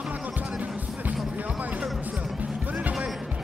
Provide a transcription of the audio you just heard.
I'm not gonna try to do the splits up here. I might hurt myself. But anyway.